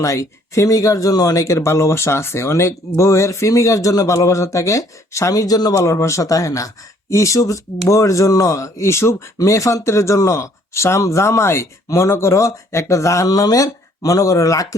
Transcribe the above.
নাই, প্রেমিকার জন্য অনেকের ভালোবাসা আছে। অনেক বউয়ের প্রেমিকার জন্য ভালোবাসা থাকে, স্বামীর জন্য ভালোবাসা থাকে না। ইসুব বউয়ের জন্য, ইসুব মেয়ে ফান্তের জন্য জামাই মনে করো একটা জাহান্নামের মনে করো লাকড়ি।